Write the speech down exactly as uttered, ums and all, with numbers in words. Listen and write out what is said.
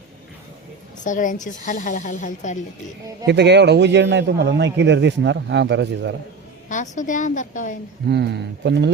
सगळ्यांचीच हल हल हल हल चालली ती. तिथं काय एवढा उजेड नाही, तुम्हाला नाही क्लिअर दिसणार, अंधाराची जरा. असू द्या अंधार का होईना. हम्म, पण.